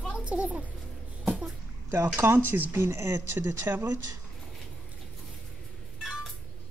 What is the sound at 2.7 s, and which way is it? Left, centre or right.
Speech, right.